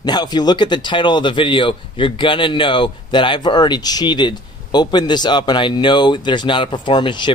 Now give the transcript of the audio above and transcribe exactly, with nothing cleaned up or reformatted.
Now, if you look at the title of the video, you're gonna know that I've already cheated, opened this up, and I know there's not a performance chip.